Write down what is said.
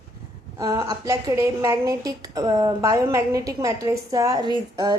आपल्याकडे बायोमॅग्नेटिक मॅट्रेसचा.